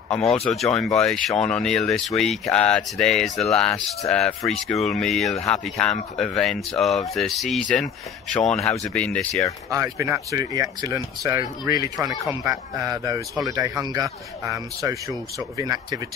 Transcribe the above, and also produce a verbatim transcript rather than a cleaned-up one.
I'm also joined by Sean O'Neill this week. Uh, today is the last uh, free school meal happy camp event of the season. Sean, how's it been this year? Uh, it's been absolutely excellent. So really trying to combat uh, those holiday hunger, um, social sort of inactivity.